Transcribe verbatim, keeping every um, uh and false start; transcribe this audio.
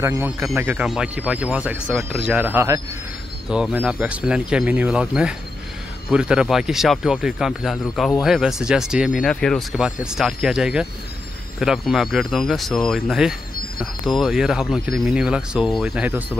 रंग वंग करने का काम बाकी बाकी वहाँ से एक्सकेवेटर जा रहा है। तो मैंने आपको एक्सप्लेन किया मिनी व्लॉग में पूरी तरह। बाकी शाफ्ट वाफ्ट का काम फिलहाल रुका हुआ है, वैसे जस्ट ये महीना फिर उसके बाद फिर स्टार्ट किया जाएगा, फिर आपको मैं अपडेट दूंगा। सो इतना ही, तो ये रहा आप लोगों के लिए मिनी व्लॉग। सो इतना ही दोस्तों।